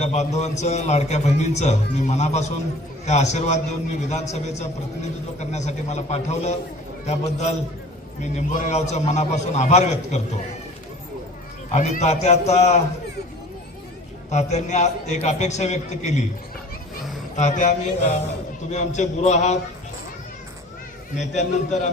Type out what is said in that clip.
बांधवांचं, लाडक्या बहिणींचं मी मनापासून त्या आशीर्वाद देऊन मी विधानसभेचं प्रतिनिधित्व करण्यासाठी मला पाठवलं, त्याबद्दल मी निंबोरे गावचा मनापासून आभार व्यक्त करतो. आणि तात्यांनी एक अपेक्षा व्यक्त केली. तात्या, तुम्ही आमचे गुरु आहात, नेत्यांनंतर.